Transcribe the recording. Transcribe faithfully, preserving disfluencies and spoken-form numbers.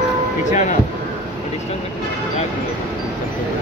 पीछे आना, डिस्टेंस।